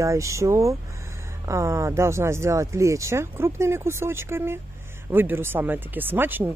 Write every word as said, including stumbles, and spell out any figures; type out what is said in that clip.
Я еще а, должна сделать лечо крупными кусочками. Выберу самые такие смачненькие.